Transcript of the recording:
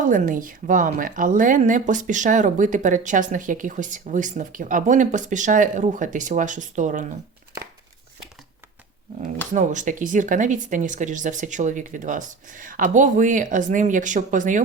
Вами, але не поспішає робити передчасних якихось висновків або не поспішає рухатись у вашу сторону. Знову ж таки, зірка на відстані, скоріш за все, чоловік від вас. Або ви з ним, якщо познайомитесь,